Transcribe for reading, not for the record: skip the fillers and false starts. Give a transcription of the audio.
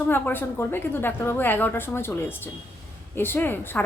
সময় অপারেশন করবে, কিন্তু ডাক্তারবাবু 11টার সময় চলে এসেছেন। এসে সাড়ে